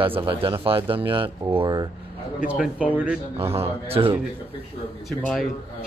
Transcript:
Guys have identified them yet, or? It's been forwarded. To who? To my.